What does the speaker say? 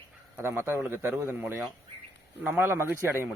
அதை மற்றவர்களுக்கு தருவதன் மூலியம் நம்மளால் மகிழ்ச்சி அடைய முடியும்.